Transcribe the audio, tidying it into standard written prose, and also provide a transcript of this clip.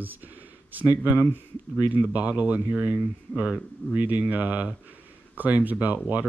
Snake venom, reading the bottle and hearing or reading claims about water.